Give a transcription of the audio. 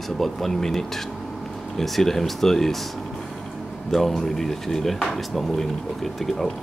It's about 1 minute. You can see the hamster is down already actually there. It's not moving. Okay, take it out.